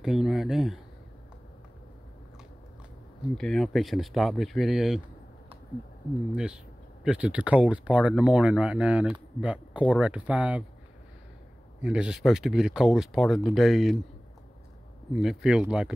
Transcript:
Coon right there. Okay, I'm fixing to stop this video. This is the coldest part of the morning right now, and it's about 4:45. And this is supposed to be the coldest part of the day, and it feels like